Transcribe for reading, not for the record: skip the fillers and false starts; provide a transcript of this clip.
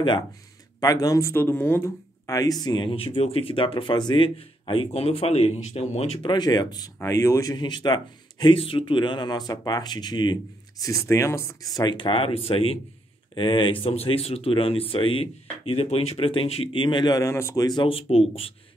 Pagamos todo mundo, aí sim, a gente vê o que que dá para fazer. Aí, como eu falei, a gente tem um monte de projetos. Aí hoje a gente está reestruturando a nossa parte de sistemas, que sai caro isso aí. Estamos reestruturando isso aí e depois a gente pretende ir melhorando as coisas aos poucos.